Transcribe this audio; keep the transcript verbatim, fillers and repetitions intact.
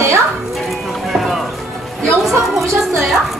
영상 보셨어요?